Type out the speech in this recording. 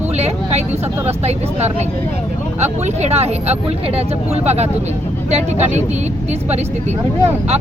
पूल आहे, काही दिवसात तो रस्ताही दिसणार नाही. अकुलखेडा आहे, अकुलखेड्याचं पूल बघा तुम्ही, त्या ठिकाणी तीच परिस्थिती.